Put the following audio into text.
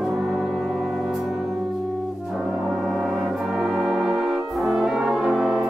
(no speech)